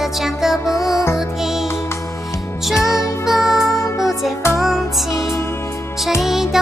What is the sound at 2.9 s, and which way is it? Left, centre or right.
Music, left.